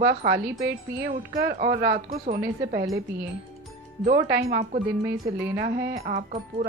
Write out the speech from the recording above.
सुबह खाली पेट पिएं उठकर और रात को सोने से पहले पिएं। 2 टाइम आपको दिन में इसे लेना है। आपका पूरा।